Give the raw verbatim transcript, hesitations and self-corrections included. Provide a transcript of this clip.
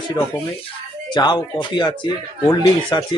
রকমের চা ও কফি আছে, কোল্ড ড্রিঙ্কস আছে।